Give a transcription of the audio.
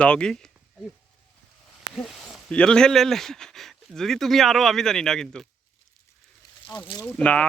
যাও কি? এলে এলে এলে যদি তুমি আরো, আমি জানি না কিন্তু। না।